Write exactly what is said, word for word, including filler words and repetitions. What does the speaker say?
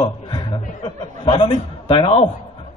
Meiner nicht? Deiner auch.